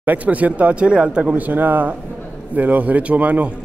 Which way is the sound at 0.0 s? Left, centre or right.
Right.